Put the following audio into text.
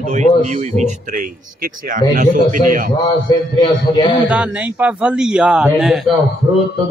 2023. O que você acha, na sua opinião? Não dá nem para avaliar, né?